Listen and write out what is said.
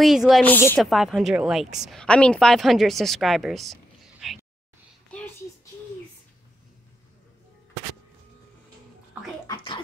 Please let me get to 500 likes. I mean 500 subscribers. There's his keys. Okay, I got.